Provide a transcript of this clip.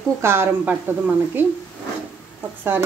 ఎక్కువ కారం పట్టదు మనకి. ఒకసారి.